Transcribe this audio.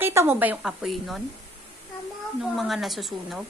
Kita mo ba yung apoy nun? Nung mga nasusunog?